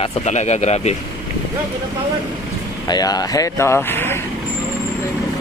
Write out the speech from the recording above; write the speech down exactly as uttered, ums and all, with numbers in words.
Aso talaga, grabe. Kaya heto.